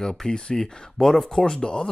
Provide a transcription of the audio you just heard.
PC. But of course, the other